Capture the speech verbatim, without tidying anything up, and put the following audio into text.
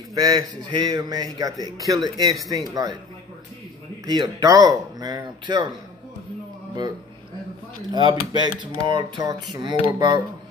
Fast as hell, man. He got that killer instinct. Like, he a dog, man. I'm telling you. But I'll be back tomorrow to talk some more about.